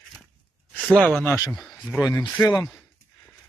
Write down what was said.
Слава нашим Збройним силам!